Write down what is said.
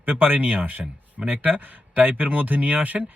পেপারে নিয়ে আসেন, মানে একটা টাইপের মধ্যে নিয়ে আসেন।